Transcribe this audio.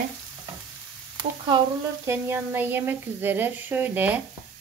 Bu kavrulurken yanına yemek üzere şöyle.